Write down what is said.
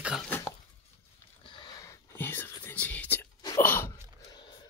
Cald. Ia să vedem ce e aici. Oh.